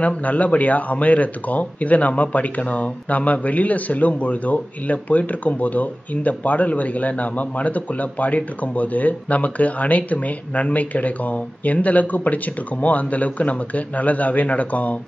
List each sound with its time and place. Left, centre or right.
0.0 s speech: left